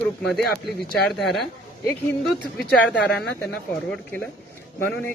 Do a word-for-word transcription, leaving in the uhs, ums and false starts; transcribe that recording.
ग्रुपमध्ये आपली विचारधारा, एक हिंदू विचारधारांना त्यांना फॉरवर्ड केलं. म्हणून हे.